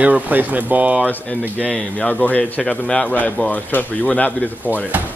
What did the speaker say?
Meal replacement bars in the game. Y'all go ahead and check out the Matrite bars. Trust me, you will not be disappointed.